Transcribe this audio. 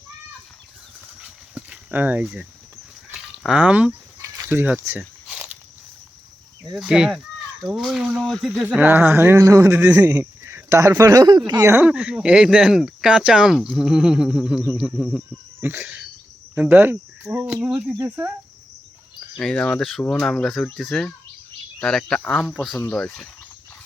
হ্যাঁ, এই যে আম চুরি হচ্ছে। কি? আমি অনুমতি দিয়েছি, তারপরেও কি আম? এই দেন কাঁচা আম। ধর। ও অনুমতি দিয়েছে। এই যে আমাদের শুভন আম গাছে উঠতেছে, তার একটা আম পছন্দ হয়েছে।